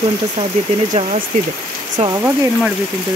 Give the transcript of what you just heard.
ಸಾಧ್ಯತೆಯೇ ಜಾಸ್ತಿ ಇದೆ. ಸೊ ಆವಾಗ ಏನು ಮಾಡಬೇಕು ಅಂತ.